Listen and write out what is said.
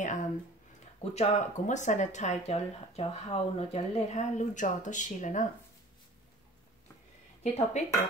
Kuv tso, kuv muab sanitize cov hau no, cov lej hab lub zos tuab si lawm na. Ces thaum peb tuav.